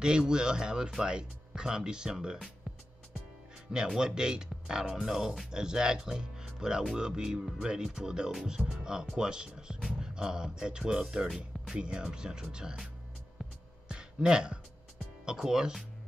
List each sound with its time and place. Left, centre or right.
0.0 s speech: right
3.7 s speech: centre
11.2 s speech: centre
11.7 s speech: right
13.8 s a sound: right
15.2 s speech: centre